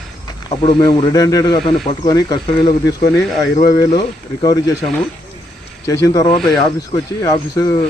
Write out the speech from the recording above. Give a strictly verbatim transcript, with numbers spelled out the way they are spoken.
అప్పుడు మేము రెడ్ హ్యాండెడ్గా అతన్ని పట్టుకొని కస్టడీలోకి తీసుకొని ఆ ఇరవై వేలు రికవరీ చేశాము. చేసిన తర్వాత ఈ ఆఫీస్కి వచ్చి ఆఫీసు.